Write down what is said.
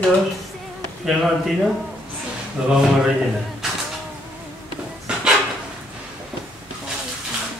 ¿Eh, Martina? Lo vamos a rellenar.